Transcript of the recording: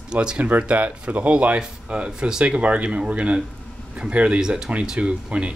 Let's convert that for the whole life. For the sake of argument, we're going to compare these at 22.8